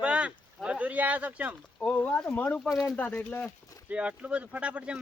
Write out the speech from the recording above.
મજૂરી આયા સક્ષમ. ઓ આ તો મણ ઉપર વેણતા હતા એટલે. તે આટલું બધું ફટાફટ.